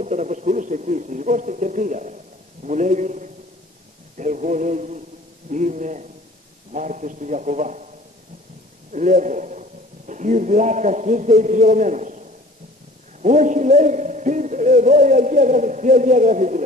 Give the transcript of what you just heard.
Τον απασχολούσε εκεί η σύζυγός του και πήγα. Μου λέει, εγώ, λέει, είμαι μάρτυς του Ιακωβά. Λέγω, ή βλάκας είσαι ή πληρωμένος. Όχι, λέει, εδώ η Αγία Γραφή. Τι Αγία Γραφή του.